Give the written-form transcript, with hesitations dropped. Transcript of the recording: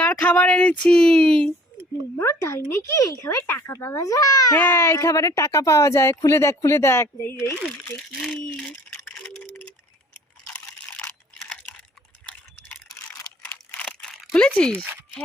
আর খাবার এনেছি। মা, তাই নাকি? এই খাবারে টাকা পাওয়া যায়? হ্যাঁ, এই খাবারে টাকা পাওয়া যায়। খুলে দেখ, খুলে দেখ। দেখি দেখি দেখি। খুলেছিস?